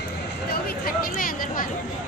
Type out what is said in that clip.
तो भी 30 में अंदर मारो।